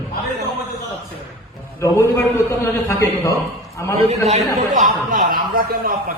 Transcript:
Double বাড়ি প্রত্যাশা থাকে কোথাও আমাদের। দায়িত্ব তো আপনার, আমরা কেন আপনাকে?